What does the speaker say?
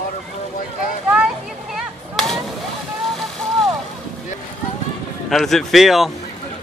Hey guys, you can't swim in the middle of the pool. How does it feel?